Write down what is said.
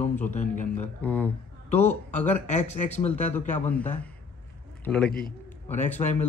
होते हैं इनके अंदर। तो अगर XX मिलता है तो क्या बनता है? लड़की। और XY मिलता।